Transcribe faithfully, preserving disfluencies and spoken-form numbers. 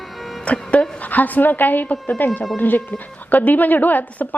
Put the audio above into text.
फक्त हसणं काय हे फक्त त्यांच्याकडून शिकले. कधी म्हणजे डोळ्यात असं.